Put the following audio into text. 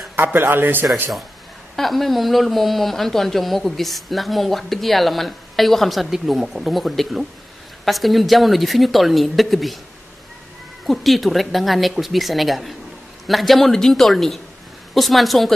Appel à l'insurrection. Ah, mais moom loolu moom Antoine Diome moo ko gis, ndax moom wax dëgg Yàlla, man ay waxam sax déglu ma ko, du ma ko déglu, parce que ñun jamono ji fi ñu toll nii, dëkk bi ku tiitul rek dangaa nekkul biir Sénégal, ndax jamono ji ñu toll nii Ousmane Sonko.